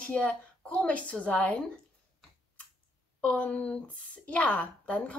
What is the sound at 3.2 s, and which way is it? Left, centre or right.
A woman's voice, left.